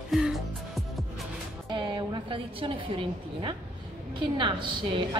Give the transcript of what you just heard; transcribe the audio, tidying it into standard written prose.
È una tradizione fiorentina che nasce